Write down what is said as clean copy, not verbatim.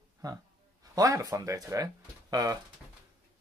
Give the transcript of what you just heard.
Huh. Well, I had a fun day today.